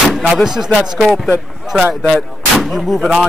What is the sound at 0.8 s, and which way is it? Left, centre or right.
Speech, centre.